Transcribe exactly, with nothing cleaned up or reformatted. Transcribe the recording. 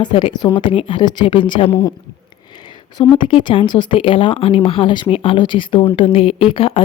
సరే సుమతిని arrest చేపించాము, సుమతికి chance వస్తే ఎలా అని మహాలక్ష్మి ఆలోచిస్తూ ఉంటుంది. ఇక.